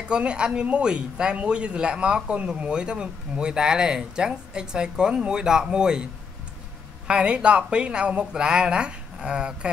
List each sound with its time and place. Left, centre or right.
0.1 s speech: centre
7.1 s speech: right